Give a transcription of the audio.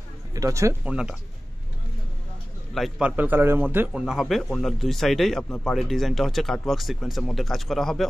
এটা হচ্ছে ওড়নাটা, লাইট পার্পল কালারের মধ্যে ওড়না হবে। ওড়নার দুই সাইডেই আপনার পাড়ের ডিজাইনটা হচ্ছে কাটওয়ার্ক সিকোয়েন্সের মধ্যে কাজ করা হবে।